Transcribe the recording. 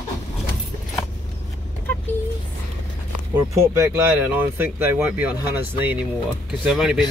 Puppies. We'll report back later, and I think they won't be on Hannah's knee anymore because they've only been